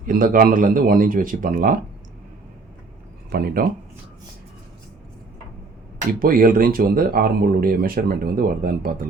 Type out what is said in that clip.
இந்த கார்னர்லேருந்து 1 இன்ச் வச்சு பண்ணலாம். பண்ணிட்டோம். இப்போது 7.5 இன்ச் வந்து ஆர்ம்ஹோலுடைய மெஷர்மெண்ட் வந்து வருதான்னு பார்த்துடலாம்.